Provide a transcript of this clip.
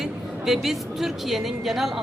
Ve biz Türkiye'nin genel